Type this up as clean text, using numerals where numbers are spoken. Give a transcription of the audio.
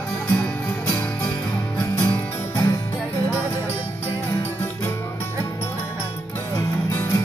(no speech)